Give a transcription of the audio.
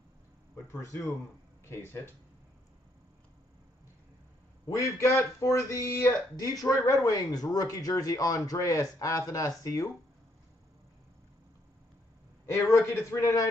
Would presume case hit. We've got for the Detroit Red Wings, rookie jersey, Andreas Athanasiou. A rookie to 399